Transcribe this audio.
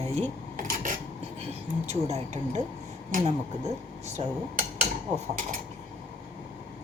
ചൂടായിട്ടുണ്ട്. ഇനി നമുക്കിത് സ്റ്റവ് ഓഫാക്കാം.